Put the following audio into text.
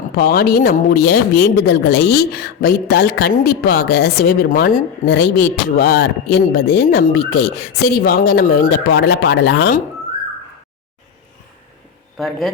பாடி நம்முடைய வேண்டுதல்களை வைத்தால் கண்டிப்பாக சிவபெருமான் நிறைவேற்றுவார் என்பது நம்பிக்கை. சரி வாங்க, நம்ம இந்த பாடலை பாடலாம். பாருங்க.